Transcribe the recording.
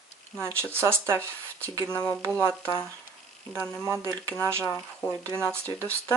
Значит, в состав тигельного булата данной модельки ножа входит 12 видов стали.